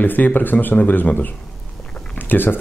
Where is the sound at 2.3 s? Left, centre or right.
Left.